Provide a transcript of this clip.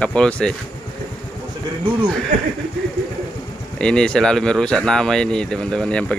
Kapolsek. Ini selalu merusak nama ini teman-teman yang pakai.